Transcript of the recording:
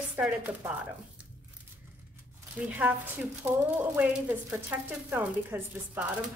Start at the bottom. We have to pull away this protective film because this bottom